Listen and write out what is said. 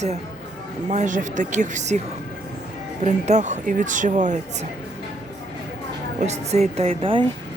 Майже в таких всіх принтах і відшивається. Ось цей tie-dye.